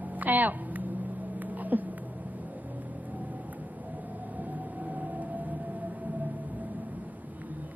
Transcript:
แก้ว